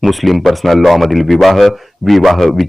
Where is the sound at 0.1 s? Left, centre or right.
Centre.